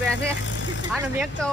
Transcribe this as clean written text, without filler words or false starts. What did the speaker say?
છે. આનો મેક તો.